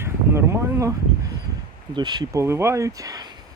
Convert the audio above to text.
Нормально. Дощі поливають.